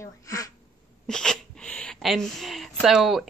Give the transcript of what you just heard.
And so